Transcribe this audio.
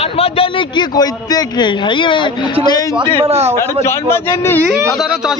চশমা জানি কি কইতে কে চশমার জন্য। দাদা।